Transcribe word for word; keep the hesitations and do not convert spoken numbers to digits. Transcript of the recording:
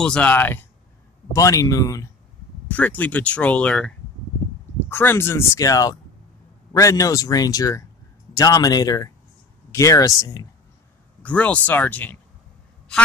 Bullseye, Bunny Moon, Prickly Patroller, Crimson Scout, Red Nose Ranger, Dominator, Garrison, Grill Sergeant.